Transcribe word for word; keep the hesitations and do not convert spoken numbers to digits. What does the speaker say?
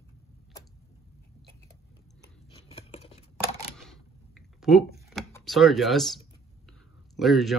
Whoop. Sorry, guys. Larry Johnson.